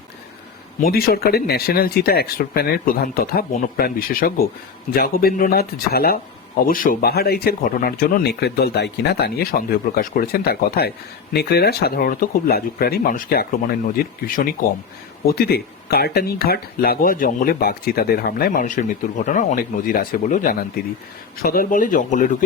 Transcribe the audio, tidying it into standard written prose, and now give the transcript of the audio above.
মোদী সরকারের ন্যাশনাল চিতা অ্যাকশন প্ল্যানের প্রধান তথা বন্যপ্রাণ বিশেষজ্ঞ যাদবেন্দ্রনাথ ঝালা অবশ্য বাহারাইচের ঘটনার জন্য নেকড়ের দল দায়ী কিনা তা নিয়ে সন্দেহ প্রকাশ করেছেন। তার কথায়, নেকড়েরা সাধারণত খুব লাজুক প্রাণী, মানুষকে আক্রমণের নজির ভীষণই কম। অতীতে কার্টানিঘাট লাগোয়া জঙ্গলে বাঘ চিতাদের হামলায় মানুষের মৃত্যুর ঘটনা অনেক নজির আছে বলেও জানান তিনি। সদল বলে জঙ্গলে ঢুকে।